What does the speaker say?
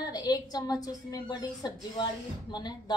और 1 चम्मच उसमें बड़ी सब्जी वाली मैंने।